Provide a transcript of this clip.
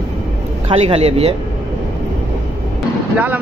खाली खाली अभी है। फिलहाल।